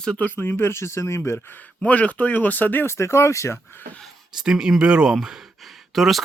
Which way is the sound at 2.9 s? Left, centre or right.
Left.